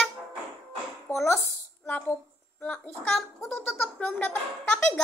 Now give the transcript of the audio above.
Polos lapo ikan untuk tetap belum dapat, tapi.